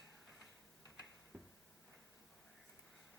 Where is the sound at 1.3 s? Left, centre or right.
Right.